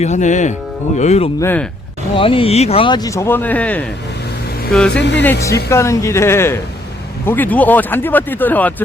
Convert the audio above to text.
하네. 여유롭네. 아니 이 강아지 저번에 그 샌디네 집 가는 길에 거기 누워 잔디밭에 있던 애 맞죠?